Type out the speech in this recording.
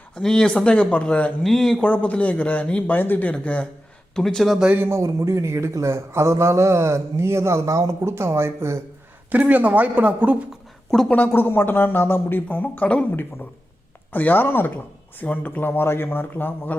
நீ சந்தேகப்படுற, நீ குழப்பத்திலே இருக்கிற, நீ பயந்துகிட்டே இருக்க, துணிச்சலாக தைரியமாக ஒரு முடிவு நீ எடுக்கலை, அதனால் நீயே தான் அது நான் உனக்கு கொடுத்த வாய்ப்பு, திரும்பி அந்த வாய்ப்பை நான் கொடுப்பேனா கொடுக்க மாட்டேனான்னு நான் தான் முடிவு பண்ணணும். கடவுள் முடிவு பண்ணுவார். அது யாரானா இருக்கலாம், சிவன் இருக்கலாம், வாராகியம்மனாக இருக்கலாம், மகாலட்சுமி.